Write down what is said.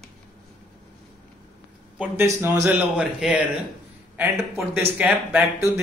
Put this nozzle over here and put this cap back to